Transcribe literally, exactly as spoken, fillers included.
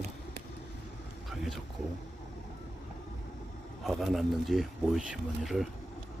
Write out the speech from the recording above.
강해졌고 화가 났는지 모이주머니를.